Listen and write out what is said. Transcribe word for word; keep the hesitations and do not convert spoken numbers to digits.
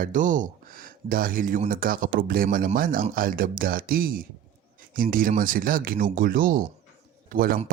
Dahil yung nagkakaproblema naman ang AlDub dati. Hindi naman sila ginugulo. Walang